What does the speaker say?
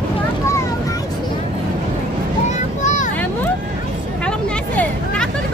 খালামণি আছে। তাড়াতাড়ি।